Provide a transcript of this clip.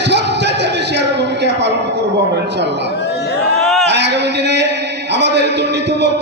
সবচাইতে বেশি আরো ভূমিকা পালন করবো আমরা ইনশাল্লাহ। আগামী দিনে আমাদের দুর্নীতিমুক্ত।